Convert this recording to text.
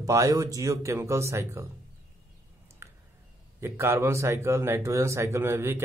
Biogeochemical cycle, ये carbon cycle, nitrogen cycle में भी क्या